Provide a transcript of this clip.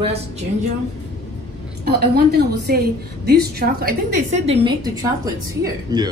Ginger. Oh, and one thing I will say, these chocolate, I think they said they make the chocolates here. Yeah.